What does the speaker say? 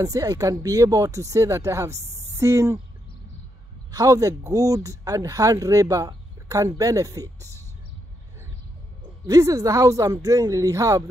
Say I can be able to say that I have seen how the good and hard labor can benefit. This is the house I'm doing rehab.